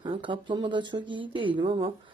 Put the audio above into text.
Kaplamada çok iyi değilim ama.